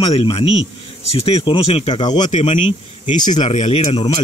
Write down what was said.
Del maní. Si ustedes conocen el cacahuate de maní, esa es la realera normal.